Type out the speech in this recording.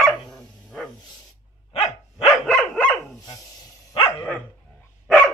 (no speech)